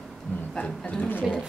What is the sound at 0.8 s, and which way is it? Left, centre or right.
Speech, left.